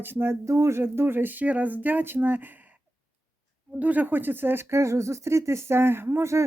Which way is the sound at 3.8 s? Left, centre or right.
Right.